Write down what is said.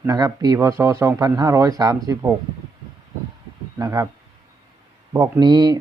นะครับ ปีพ.ศ. 2536 นะครับ บล็อกนี้